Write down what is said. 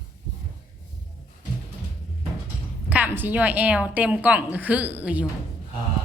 ค่ำสิย่อยแอวเต็มกล่องก็คืออยู่ ค่ะ